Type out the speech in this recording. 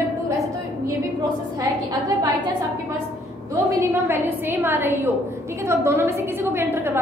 To, ऐसे तो ये भी प्रोसेस है कि अगर बाई चांस आपके पास दो minimum value same आ रही हो, ठीक है, तो आप दोनों में से किसी को भी एंटर करवा।